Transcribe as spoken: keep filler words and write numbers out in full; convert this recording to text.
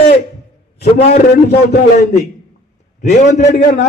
సుమారు రెండు సంవత్సరాలు అయింది. రేవంత్ రెడ్డి గారు.